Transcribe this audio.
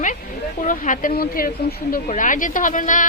পুরো হাতের মধ্যে এরকম সুন্দর করে, আর যেতে হবে না।